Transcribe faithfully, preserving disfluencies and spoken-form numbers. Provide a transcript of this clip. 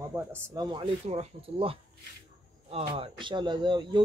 Assalamu alaikum warahmatullah. Ah, insha Allah yau.